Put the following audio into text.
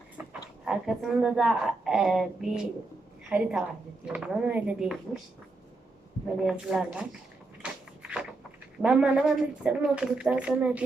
Arkasında da bir harita vardı diyorum ama öyle değilmiş. Böyle yazılar var. Ben Bana Bana kitabını okuduktan sonra.